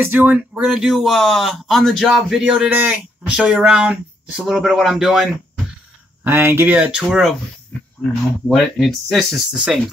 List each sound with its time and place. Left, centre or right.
0.0 s speech: right
0.7 s speech: centre
2.7 s speech: centre
6.2 s speech: right
6.7 s speech: centre
8.5 s speech: centre